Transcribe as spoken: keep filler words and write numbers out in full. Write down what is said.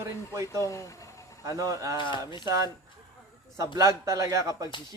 Rin po itong ano, ah, minsan sa vlog talaga kapag si.